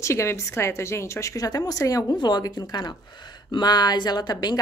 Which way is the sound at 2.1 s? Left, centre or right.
Left.